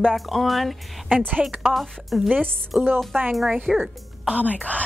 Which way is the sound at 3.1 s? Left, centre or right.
Right.